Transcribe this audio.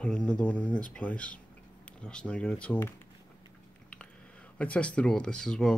Put another one in its place. That's no good at all. I tested all this as well.